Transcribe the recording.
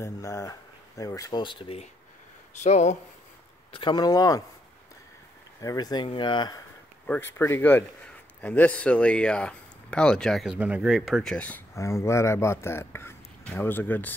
Than they were supposed to be. So it's coming along. Everything works pretty good. And this silly pallet jack has been a great purchase. I'm glad I bought that. That was a good